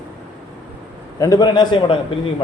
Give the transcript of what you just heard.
ரெண்டு பேரும் என்ன செய்ய மாட்டாங்க, பிரிஞ்சிக்க.